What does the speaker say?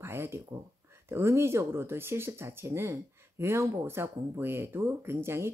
봐야 되고, 의미적으로도 실습 자체는 요양보호사 공부에도 굉장히